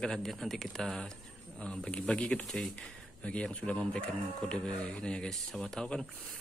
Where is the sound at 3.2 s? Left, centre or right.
Centre.